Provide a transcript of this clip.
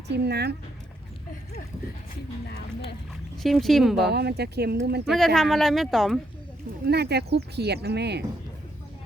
ชิมน้ำ ชิมน้ำด้วย ชิมชิมบอก ว่ามันจะเค็มหรือมัน มันจะทำอะไรแม่ต๋อม น่าจะคุบเขียดนะแม่